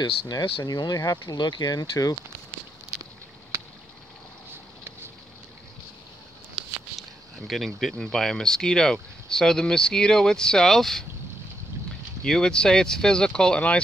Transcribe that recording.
And you only have to look into, I'm getting bitten by a mosquito. So the mosquito itself, you would say it's physical, and I